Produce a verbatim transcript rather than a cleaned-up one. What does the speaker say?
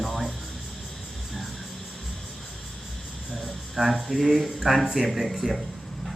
น้อย นะ การทีนี้การเสียบเหล็กเสียบ